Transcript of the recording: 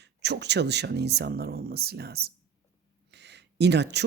Çok çalışan insanlar olması lazım. İnatçı.